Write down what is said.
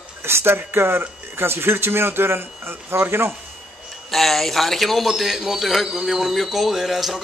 Sterkar, kannski 40 mínútur, en það var ekki nóg. Nei, það er ekki nóg móti Haukum, við vorum mjög góðir, eða strákarnir.